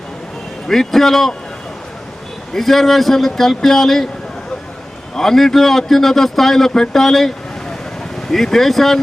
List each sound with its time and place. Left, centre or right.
0.7 s speech: centre
2.5 s speech: centre
5.1 s speech: centre